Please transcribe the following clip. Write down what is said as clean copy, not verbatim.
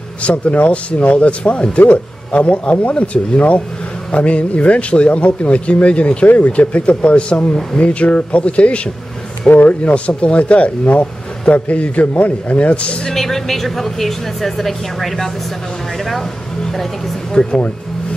Something else, you know, that's fine. Do it. I want them to, you know. I mean, eventually, I'm hoping like you, Megan, and Carrie would get picked up by some major publication or, you know, something like that, you know, that pay you good money. I mean, that's... Is it a major, major publication that says that I can't write about the stuff I want to write about that I think is important? Good point.